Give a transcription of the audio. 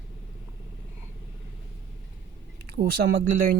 Kusang magle-learn.